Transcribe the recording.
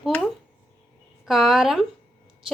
ఉప్పు, కారం.